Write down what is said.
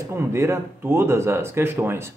Responder a todas as questões.